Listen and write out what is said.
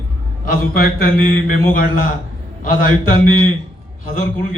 आज उपायुक्तांनी मेमो काढला, आज आयुक्तांनी हजर करून.